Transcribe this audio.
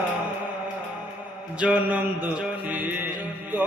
জনম দুঃখী।